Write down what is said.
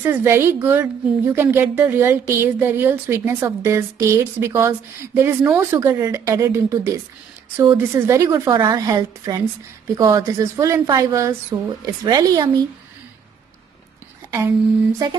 This is very good. You can get the real taste, the real sweetness of this dates, because there is no sugar added into this. So this is very good for our health, friends, because this is full in fibers, so it's really yummy. And second